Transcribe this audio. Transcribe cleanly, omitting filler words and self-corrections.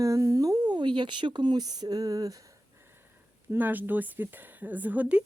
Ну, якщо комусь наш досвід згодиться,